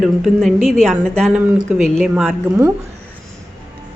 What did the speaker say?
ఉంటుందండి. ఇది అన్నదానంకి వెళ్ళే మార్గము.